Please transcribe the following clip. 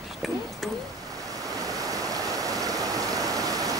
Don't.